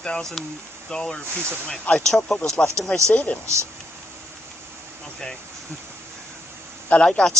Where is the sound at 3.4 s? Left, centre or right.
Right.